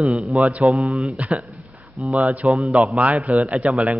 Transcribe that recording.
มัวชมดอกไม้เพลินไอ้เจ้าแมลง